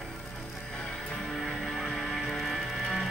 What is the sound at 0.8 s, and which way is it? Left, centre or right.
Music, centre.